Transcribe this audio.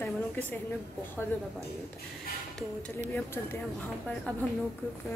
वालों के सहन में बहुत ज़्यादा पानी होता है। तो चलिए भी अब चलते हैं वहाँ पर। अब हम लोग।